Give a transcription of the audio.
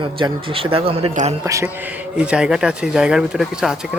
জিনিসটা দেখো, আমাদের ডান পাশে এই জায়গাটা আছে, এই জায়গার ভিতরে কিছু আছে কিনা।